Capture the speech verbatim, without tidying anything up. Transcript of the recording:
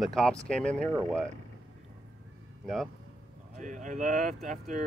The cops came in here or what? No? I, I left after.